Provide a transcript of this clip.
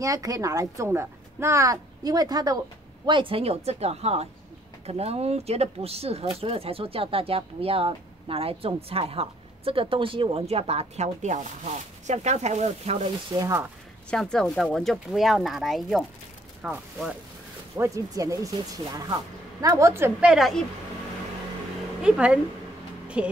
应该可以拿来种了。那因为它的外层有这个哈，可能觉得不适合，所以才说叫大家不要拿来种菜哈。这个东西我们就要把它挑掉了哈。像刚才我有挑了一些哈，像这种的我们就不要拿来用。好，我已经剪了一些起来哈。那我准备了一盆铁。